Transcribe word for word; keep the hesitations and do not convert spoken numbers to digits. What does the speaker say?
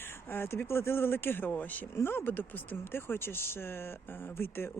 е, тобі платили великі гроші. Ну або, допустимо, ти хочеш е, е, вийти.